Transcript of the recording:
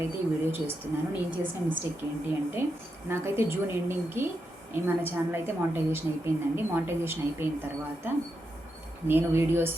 అయితే ఈ వీడియో చేస్తున్నాను. నేను చేసిన మిస్టేక్ ఏంటి అంటే, నాకైతే జూన్ ఎండింగ్కి మన ఛానల్ అయితే మానిటైజేషన్ అయిపోయిందండి. మానిటైజేషన్ అయిపోయిన తర్వాత నేను వీడియోస్